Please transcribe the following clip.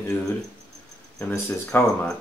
Oud, and this is Kalemat.